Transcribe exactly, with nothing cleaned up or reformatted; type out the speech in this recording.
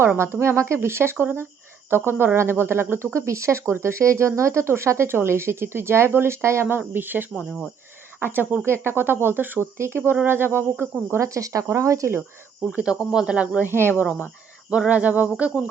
বড় মা, তুমি আমাকে বিশ্বাস করো না? তখন বড় রানী বলতে লাগলো, তোকে বিশ্বাস করি তো, সেই জন্যই তো তোর সাথে চলে এসেছি, তুই যাই বলিস তাই আমার বিশ্বাস মনে হয়। আচ্ছা ফুলকি, একটা কথা বলতো, সত্যিই কি বড় রাজা বাবুকে খুন করার চেষ্টা করা হয়েছিল? ফুলকি তখন বলতে লাগলো, হ্যাঁ বড় মা, বড় রাজা বাবুকে খুন।